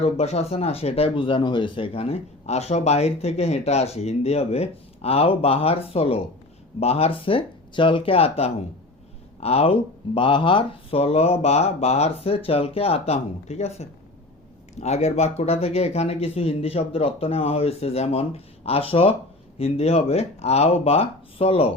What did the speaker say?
অভ্যাস আছে না, সেটাই বোঝানো হয়েছে এখানে। আসো বাহির থেকে হেঁটে আসি, হিন্দি হবে आओ बाहर चलो, बाहर से चल के आता हूँ। आओ बाहर चलो বা बाहर से चल के आता हूँ, ঠিক আছে। আগের বাক্যটা থেকে এখানে কিছু হিন্দি শব্দের অর্থ নেওয়া হয়েছে, যেমন আসো হিন্দি হবে आओ বা চলো।